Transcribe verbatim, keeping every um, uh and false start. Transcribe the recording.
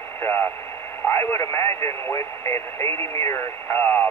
Uh, I would imagine with an eighty meter uh,